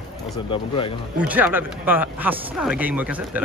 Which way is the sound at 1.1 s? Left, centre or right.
Centre.